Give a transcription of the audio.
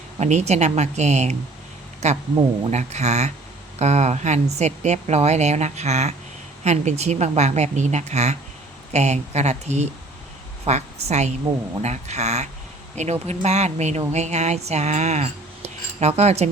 วันนี้จะนำมาแกง กับหมูนะคะ ก็หั่นเสร็จเรียบร้อยแล้วนะคะ หั่นเป็นชิ้นบางๆแบบนี้นะคะ แกงกะทิ ฟักใส่หมูนะคะ เมนูพื้นบ้านเมนูง่ายๆจ้า เราก็จะ